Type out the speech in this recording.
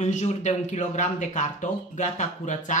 În jur de 1 kg de cartofi, gata curățat.